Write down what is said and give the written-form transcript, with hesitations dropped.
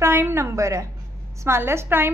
Prime number ہے، smallest prime.